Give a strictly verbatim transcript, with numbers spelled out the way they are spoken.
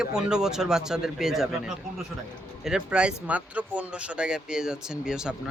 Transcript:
পনেরো বছর বাচ্চাদের পেয়ে যাবেন এটা। পনেরোশো টাকা। এটার প্রাইস মাত্র পনেরোশো টাকায় পেয়ে যাচ্ছেন ভিউয়ার্স আপনারা।